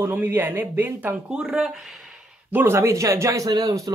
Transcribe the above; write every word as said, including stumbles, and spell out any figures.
Non mi viene, Bentancur. Voi lo sapete, cioè già che state vedendo questo.